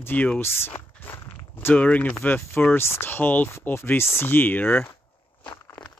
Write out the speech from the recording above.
Videos during the first half of this year.